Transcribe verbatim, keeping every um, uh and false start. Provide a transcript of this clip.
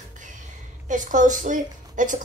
It's closely, it's a